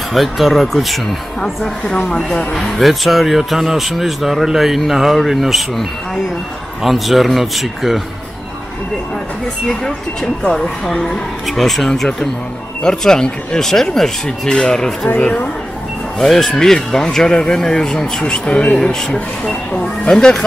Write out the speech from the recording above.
Խայտառակություն։ 1000 դրամ ա դառել։ 670-ից դառել է 990։ Այո։ Անձեռնոցիկը։ Դե, ես երկրորդը չեմ կարող հանել։ Սպասի, անջատեմ հանեմ։ Պրծանք, էս էր մեր City-ի առևտուրը։ Այո։ Բա ես միրգ, բանջարեղեն էի ուզում ցույց տալ ես։ Այնտեղ։